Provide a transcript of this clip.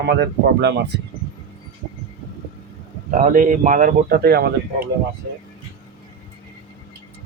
আমাদের প্রবলেম আছে। তাহলে এই মাদারবোর্ডটাতেই আমাদের প্রবলেম আছে।